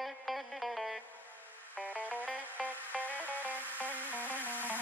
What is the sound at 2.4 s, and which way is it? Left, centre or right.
Music, right.